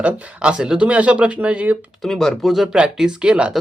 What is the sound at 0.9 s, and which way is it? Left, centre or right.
Speech, right.